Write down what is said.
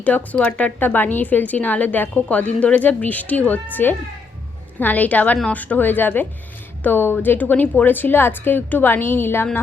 Detox ওয়াটারটা বানিয়ে ফেলছি, নাহলে দেখো কদিন ধরে যা বৃষ্টি হচ্ছে, নাহলে এটা আবার নষ্ট হয়ে যাবে। তো যেটুকুনি পড়েছিল আজকে একটু বানিয়ে নিলাম, না।